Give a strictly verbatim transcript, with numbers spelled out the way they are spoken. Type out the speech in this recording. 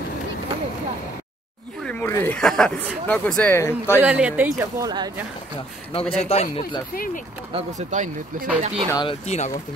Muri-muri nagu see Tann. Leiad teise poole, onju. Jah, nagu see Tann ütleb. Nagu see Tann ütles Tiina, Tiina kohta.